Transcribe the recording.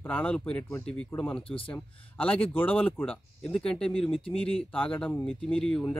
ప్రాణాలు పోయినటువంటివి కూడా మనం చూసాం. అలాగే గొడవలు కూడా, ఎందుకంటే మీరు మితిమీరి తాగడం, మితిమీరి ఉండడం.